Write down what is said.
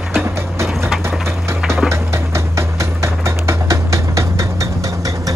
(no speech)